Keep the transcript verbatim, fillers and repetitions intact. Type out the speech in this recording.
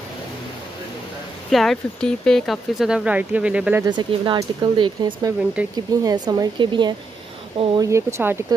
Flat fifty पे काफ़ी ज़्यादा वैरायटी अवेलेबल है। जैसे कि ये वाला आर्टिकल देख रहे हैं, इसमें विंटर के भी हैं, समर के भी हैं और ये कुछ आर्टिकल।